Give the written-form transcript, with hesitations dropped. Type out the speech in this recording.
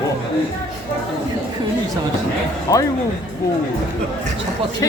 표현이 이상하시네. 아니 뭐 찬밥.